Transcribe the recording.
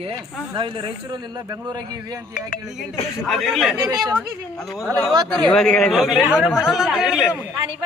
ನಾವಿಲ್ಲಿ ರಾಯಚೂರಲ್ಲಿ ಇಲ್ಲ, ಬೆಂಗಳೂರಾಗಿ ಇವಿ ಅಂತ ಯಾಕೆ ಹೇಳಿದ್ರಿ? ಇವಾಗ ಹೇಳಿದ್ರು. ನಾನು.